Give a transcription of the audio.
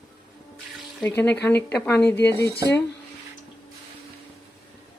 এখানে খানিকটা পানি দিয়ে দিচ্ছি।